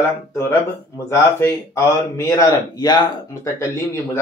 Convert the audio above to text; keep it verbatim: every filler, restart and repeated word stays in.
तो रब मुज़ाफ़ है और मेरा रब या मुतकल्लिम ये।